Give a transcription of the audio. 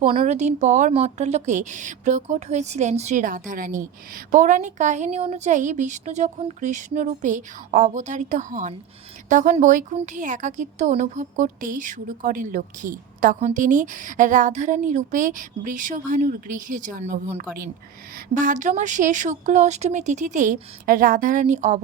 15 দিন পর মর্ত্যলোকে প্রকট হয়েছিলেন শ্রী রাধারানী। পৌরাণিক কাহিনী অনুযায়ী বিষ্ণু যখন কৃষ্ণরূপে অবতারিত হন, তখন বৈকুণ্ঠে একাকিত্ব অনুভব করতে শুরু করেন লক্ষ্মী। তখন তিনি রাধারানী রূপে বৃষভানুর গৃহে জন্মগ্রহণ করেন। ভাদ্র মাসে শুক্ল অষ্টমী তিথিতে রাধারানী।